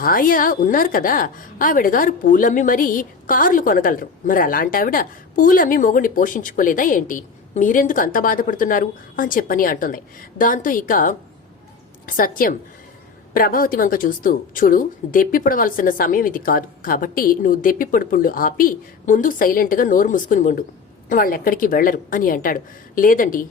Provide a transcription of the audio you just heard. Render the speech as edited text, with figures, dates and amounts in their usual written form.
భార్య ఉన్నారు కదా, ఆవిడ గారు పూలమ్మి మరీ కార్లు కొనగలరు. మరి అలాంటి ఆవిడ పూలమ్మి మొగుడిని పోషించుకోలేదా ఏంటి? మీరెందుకు అంత బాధపడుతున్నారు అని చెప్పని అంటుంది. దాంతో ఇక సత్యం ప్రభావతి వంక చూస్తూ, చూడు, దెప్పి పొడవాల్సిన సమయం ఇది కాదు, కాబట్టి నువ్వు దెప్పి పొడుపుళ్ళు ఆపి ముందు సైలెంట్గా నోరు మూసుకుని ఉండు, వాళ్ళెక్కడికి వెళ్లరు అని అంటాడు. లేదండి,